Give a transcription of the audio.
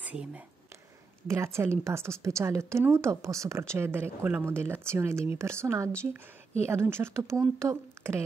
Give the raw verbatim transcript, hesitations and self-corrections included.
Seme. Grazie all'impasto speciale ottenuto posso procedere con la modellazione dei miei personaggi e ad un certo punto creo